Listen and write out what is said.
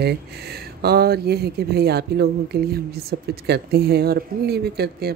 और ये है कि भाई आप ही लोगों के लिए हम ये सब कुछ करते हैं और अपने लिए भी करते हैं।